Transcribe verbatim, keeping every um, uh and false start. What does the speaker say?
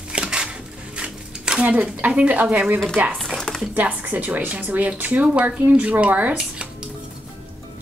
And a, I think that, okay, we have a desk, a desk situation. So we have two working drawers.